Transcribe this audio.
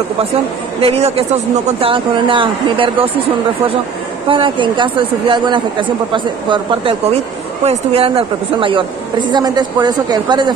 Preocupación debido a que estos no contaban con una primera dosis, un refuerzo para que en caso de sufrir alguna afectación por parte del COVID, pues tuvieran una protección mayor. Precisamente es por eso que el padres de